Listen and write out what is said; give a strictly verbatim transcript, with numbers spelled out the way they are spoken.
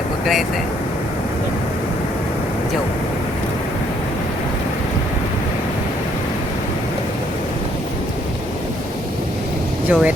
બગડે છે. જો. જો.